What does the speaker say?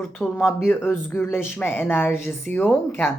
Kurtulma, bir özgürleşme enerjisi yoğunken.